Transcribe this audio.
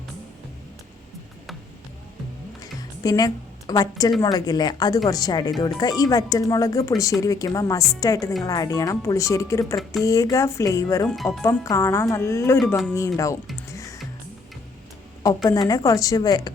പിന്നെ വറ്റൽ മുളകില്ലേ, അത് കുറച്ച് ആഡ് ചെയ്ത് കൊടുക്കുക. ഈ വറ്റൽ മുളക് പുളിശ്ശേരി വെക്കുമ്പോൾ മസ്റ്റായിട്ട് നിങ്ങൾ ആഡ് ചെയ്യണം. പുളിശ്ശേരിക്കൊരു പ്രത്യേക ഫ്ലേവറും ഒപ്പം കാണാൻ നല്ലൊരു ഭംഗിയുണ്ടാവും. ഒപ്പം തന്നെ കുറച്ച്